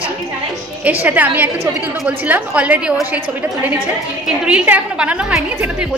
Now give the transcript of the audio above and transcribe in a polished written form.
এর সাথে আমি একটা ছবি তুলতে বলছিলাম, অলরেডি ও সেই ছবিটা তুলে নিচ্ছে, কিন্তু রিলটা এখনো বানানো হয়নি, যেটা তুই।